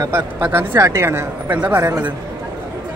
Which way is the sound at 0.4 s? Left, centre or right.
Right.